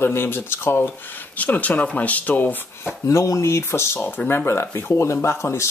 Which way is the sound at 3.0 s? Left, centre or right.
Left.